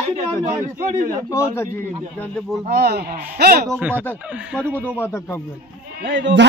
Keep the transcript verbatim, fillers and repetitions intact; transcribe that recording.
ओ सचिन, जानते बोल। दो बात, मधु को दो बात कम कर।